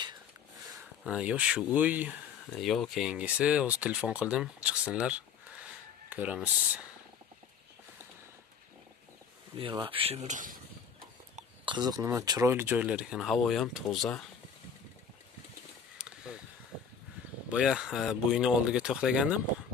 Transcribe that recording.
Yo shu uy, yo keyingisi. Hozir telefon qildim, chiqsinlar, ko'ramiz. Bu yer вообще bir qiziq, nima chiroyli joylar ekan, havo ham toza. Boya bu uyni oldiga to'xtagandim.